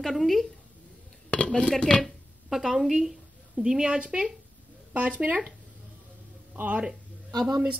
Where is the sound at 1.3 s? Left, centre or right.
Left.